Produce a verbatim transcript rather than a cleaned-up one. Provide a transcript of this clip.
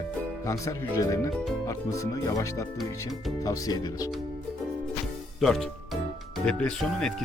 Kanser hücrelerinin artmasını yavaşlattığı için tavsiye edilir. dört. Depresyonun etkisi.